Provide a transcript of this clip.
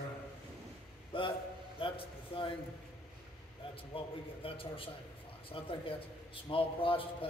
But that's the thing. That's what we get. That's our sacrifice. I think that's a small price to pay.